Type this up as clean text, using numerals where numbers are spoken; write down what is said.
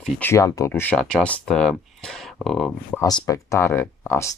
Oficial, totuși, această aspectare a